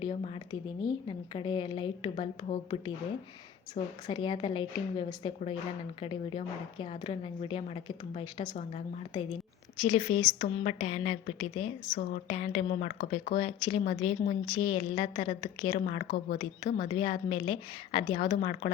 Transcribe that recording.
Video ಮಾಡ್ತಿದ್ದೀನಿ. ನನ್ನ ಕಡೆ ಲೈಟು ಬಲ್ಬ್ ಹೋಗಿಬಿಟ್ಟಿದೆ. ಸೊ ಸರಿಯಾದ ಲೈಟಿಂಗ್ ವ್ಯವಸ್ಥೆ ಕೂಡ ಇಲ್ಲ ನನ್ನ ಕಡೆ ವಿಡಿಯೋ ಮಾಡೋಕ್ಕೆ. ಆದರೂ ನಂಗೆ ವಿಡಿಯೋ ಮಾಡೋಕ್ಕೆ ತುಂಬ ಇಷ್ಟ. ಸೊ ಹಂಗಾಗಿ ಮಾಡ್ತಾಯಿದ್ದೀನಿ. ಆ್ಯಕ್ಚುಲಿ ಫೇಸ್ ತುಂಬ ಟ್ಯಾನ್ ಆಗಿಬಿಟ್ಟಿದೆ. So tan remove ಮಾಡ್ಕೋಬೇಕು. ಆ್ಯಕ್ಚುಲಿ ಮದುವೆಗೆ ಮುಂಚೆ ಎಲ್ಲ ಥರದ್ದು ಕೇರು ಮಾಡ್ಕೋಬೋದಿತ್ತು. ಮದುವೆ ಆದಮೇಲೆ ಅದು ಯಾವುದು ಮಾಡ್ಕೊಳ್ಳೋ.